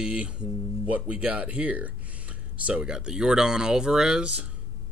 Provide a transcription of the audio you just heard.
What we got here. So we got the Yordan Alvarez.